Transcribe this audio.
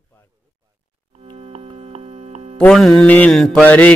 பொன்னின் பரி.